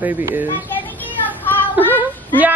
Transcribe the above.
Baby is. Yeah.